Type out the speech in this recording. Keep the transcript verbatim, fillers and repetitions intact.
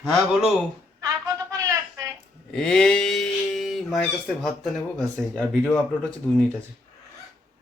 হ্যাঁ বলো। আর কতক্ষণ লাগবে? এই মায়ের কাছ থেকে ভাতটা নেবো, ব্যাস এই। আর ভিডিও আপলোড হচ্ছে, দুই মিনিট আছে।